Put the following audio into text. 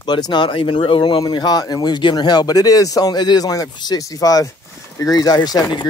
But it's not even overwhelmingly hot, and we was giving her hell. But it is only like 65 degrees out here, 70 degrees.